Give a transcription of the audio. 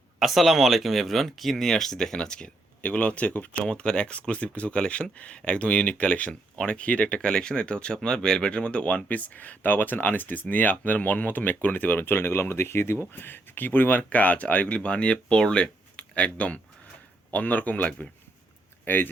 আসসালামু আলাইকুম এভরিওয়ান, কি নিয়ে আসছি দেখেন আজকে। এগুলো হচ্ছে খুব চমৎকার এক্সক্লুসিভ কিছু কালেকশন, একদম ইউনিক কালেকশন, অনেক হিট একটা কালেকশন। এটা হচ্ছে আপনার ভেলভেটের মধ্যে ওয়ান পিস, তাও পাচ্ছেন আনস্টিচ, নিয়ে আপনার মন মতো মেক করে নিতে পারবেন। চলেন এগুলো আমরা দেখিয়ে দিব কি পরিমাণ কাজ, আর এগুলি বানিয়ে পরলে একদম অন্যরকম লাগবে। এই যে।